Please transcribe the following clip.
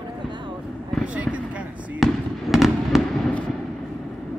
Come out. She can kind of see it.